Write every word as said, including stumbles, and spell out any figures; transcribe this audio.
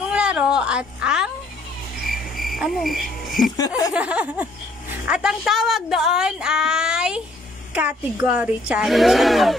Laro at ang ano? At ang tawag doon ay category challenge.